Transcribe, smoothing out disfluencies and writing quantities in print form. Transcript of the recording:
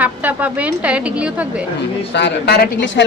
সাপটা পাবেন, টায়ার টিকলিও থাকবে। টায়রা টিকলি।